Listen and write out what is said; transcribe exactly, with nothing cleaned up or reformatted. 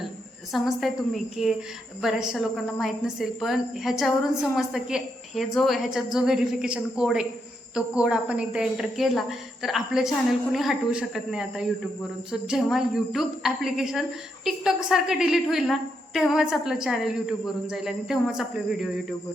समजताय तुम्ही की बऱ्याचशा लोकांना माहीत नसेल, पण ह्याच्यावरून समजतं की हे जो ह्याच्यात जो व्हेरिफिकेशन कोड आहे, तो कोड आपण एकदा एंटर केला तर आपलं चॅनल कुणी हटवू शकत नाही आता यूट्यूबवरून. सो जेव्हा यूट्यूब ॲप्लिकेशन टिकटॉकसारखं डिलीट होईल ना, तेव्हाच आपलं चॅनल यूट्यूबवरून जाईल आणि तेव्हाच आपले व्हिडिओ यूट्यूबवरून.